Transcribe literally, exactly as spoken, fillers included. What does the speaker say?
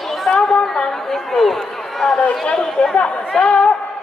高中男子组，大队接力决赛，加油！